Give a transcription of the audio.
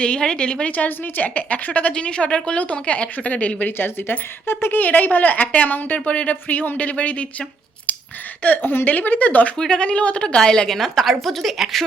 যেই হারে delivery charge নিচ্ছে, একটা 100 টাকার জিনিস অর্ডার করলেও তোমাকে 100 টাকা ডেলিভারি চার্জ দিতে হয়। তার থেকে এরাই ভালো, একটা অ্যামাউন্টের পরে এরা free home delivery দিচ্ছে। তো হোম ডেলিভারিতে 10-20 টাকা নিলেও অতটা গায়ে লাগে না, তার উপর যদি 100।